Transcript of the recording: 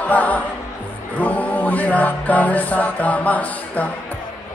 Ruuhi rakkauden satamasta.